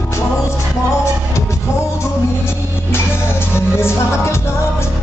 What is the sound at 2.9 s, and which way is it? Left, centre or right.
Music, left.